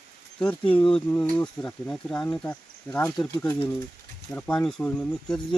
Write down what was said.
तर ते व्यवस्थित राहते. नाहीतर अन्यथा त्याला आंतरपिकं घेणे, त्याला पाणी सोडणे, मग त्याचं जे.